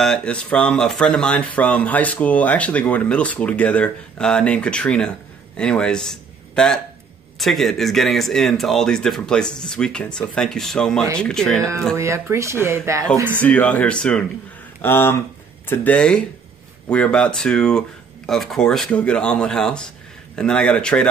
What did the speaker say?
It's from a friend of mine from high school. I actually think we went to middle school together, named Katrina. Anyways, that ticket is getting us into all these different places this weekend. So thank you so much, Katrina. Thank you. We appreciate that. Hope to see you out here soon. Today, we are about to, of course, go get an Omelet House. And then I got to trade